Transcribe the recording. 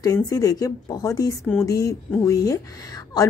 Consistency देखिए बहुत ही smoothie हुई है और।